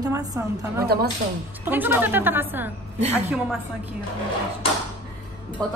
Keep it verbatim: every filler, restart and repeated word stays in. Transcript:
Muita maçã, tá não? Muita maçã. Por que você botou tanta maçã? Aqui uma maçã aqui. Bota.